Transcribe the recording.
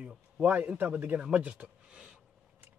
Waayo intaaba degana ma jirto.